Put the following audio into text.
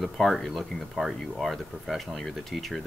The part, you're looking the part, you are the professional, you're the teacher.